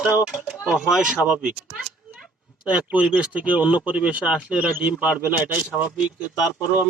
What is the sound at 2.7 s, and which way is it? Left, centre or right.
Speech, centre.